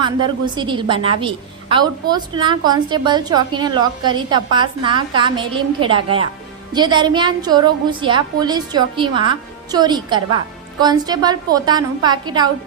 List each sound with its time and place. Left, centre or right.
0.0 s a woman's voice: centre